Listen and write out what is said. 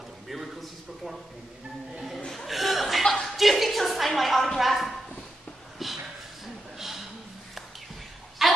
The miracles he's performed. Do you think he'll sign my autograph? I